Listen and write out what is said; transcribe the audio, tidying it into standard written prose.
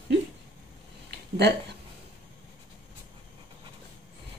ده.